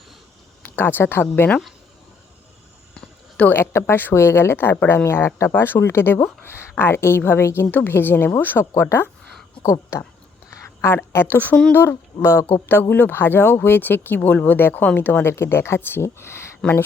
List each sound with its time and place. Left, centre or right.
0.8 s speech: left
2.9 s a sound: left
3.5 s a woman's voice: left
7.4 s speech: left
7.7 s speech: left
10.8 s speech: left
12.5 s speech: left
14.2 s speech: left
15.3 s speech: left